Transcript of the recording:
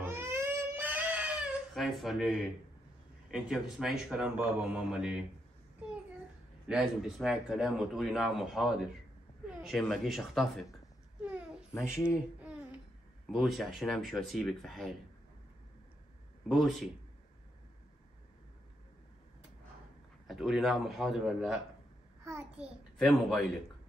خايفة ليه؟ انت ما بتسمعيش كلام بابا وماما ليه؟ لازم تسمعي الكلام وتقولي نعم وحاضر عشان ما اجيش اخطفك. ماشي؟ بوسي عشان امشي واسيبك في حالك. بوسي. هتقولي نعم وحاضر ولا لا؟ حاضر. فين موبايلك؟